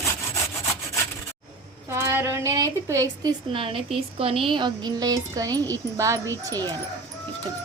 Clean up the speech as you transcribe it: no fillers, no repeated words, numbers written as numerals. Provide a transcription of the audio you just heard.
నేనైతే 2 ఎగ్స్ తీసుకున్నానండి. తీసుకొని ఒక గిన్నెలో వేసుకొని వీటిని బాగా బీట్ చేయాలి.